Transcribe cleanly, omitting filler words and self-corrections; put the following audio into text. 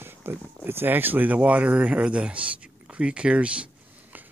But it's actually the water or the Creek here's.